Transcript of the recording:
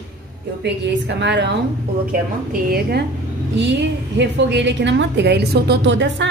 Eu peguei esse camarão, coloquei a manteiga e refoguei ele aqui na manteiga. Aí ele soltou toda essa